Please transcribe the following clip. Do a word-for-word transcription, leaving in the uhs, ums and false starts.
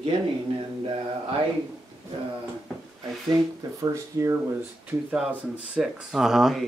Beginning, and uh, I, uh, I think the first year was two thousand six for Uh-huh. me.